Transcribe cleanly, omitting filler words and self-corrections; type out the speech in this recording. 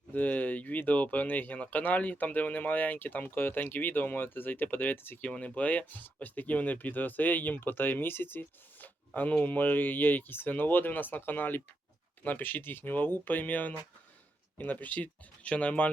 Відео про них є на каналі, там, де вони маленькі, там коротеньке відео, можете зайти, подивитися, які вони були. Ось такі вони підросли, їм по 3 місяці. А ну, може, є якісь свиноводи у нас на каналі, напишіть їхню вагу примірно. І напишіть, чи нормально.